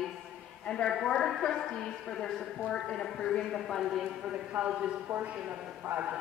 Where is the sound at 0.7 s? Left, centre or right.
Centre.